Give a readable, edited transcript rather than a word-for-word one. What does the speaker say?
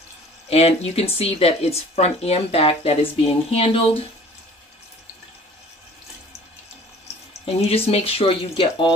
And you can see that it's front and back that is being handled. And you just make sure you get all